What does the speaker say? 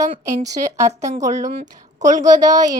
என்று அர்த்தங்கொள்ளும் கொல்கொதா.